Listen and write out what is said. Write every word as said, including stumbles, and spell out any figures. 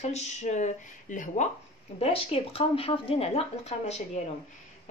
يدخلش الهواء باش كيبقاو محافظين على القماشه ديالهم.